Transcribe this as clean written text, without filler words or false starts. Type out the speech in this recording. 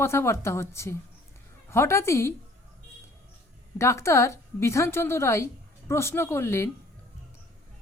কথাবার্তা হচ্ছে। হঠাৎই ডাক্তার বিধানচন্দ্র রায় প্রশ্ন করলেন।